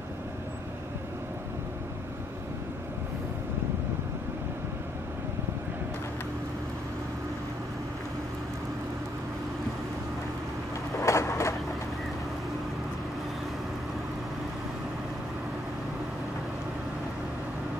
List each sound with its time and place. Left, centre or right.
11.0 s vehicle: left